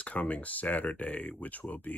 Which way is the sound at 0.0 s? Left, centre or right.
Left.